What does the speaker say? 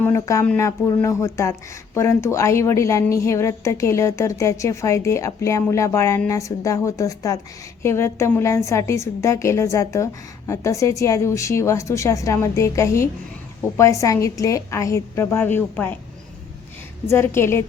मनोकामना पूर्ण होतात. परंतु आई वडिलांनी हे व्रत केलं तर त्याचे फायदे आपल्या मुलाबाळांना सुद्धा होत असतात. हे व्रत मुलांसाठी सुद्धा केलं जातं. तसेच या दिवशी वास्तुशास्त्रामध्ये काही उपाय सांगितले आहेत, प्रभावी उपाय जर केले.